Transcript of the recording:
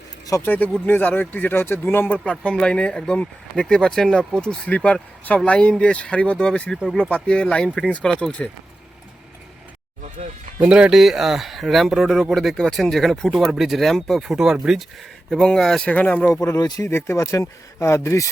সবচাইতে good news আরও একটি, যেটা হচ্ছে 2 নম্বর প্ল্যাটফর্ম লাইনে একদম দেখতে পাচ্ছেন প্রচুর স্লিপার, সব লাইন দিয়ে সারিবদ্ধভাবে স্লিপারগুলো পাতিয়ে লাইন ফিটিংস করা চলছে। বন্ধুরা, এটি র্যাম্প রোডের ওপরে দেখতে পাচ্ছেন, যেখানে foot over bridge, ramp foot over bridge, এবং সেখানে আমরা ওপরে রয়েছি। দেখতে পাচ্ছেন দৃশ্য।